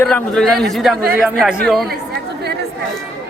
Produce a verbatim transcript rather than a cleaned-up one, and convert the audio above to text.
আমি হিসি আমি হাসি।